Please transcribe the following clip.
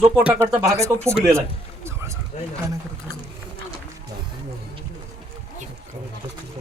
जो पोटाकडचा भाग आहे तो फुगलेला आहे.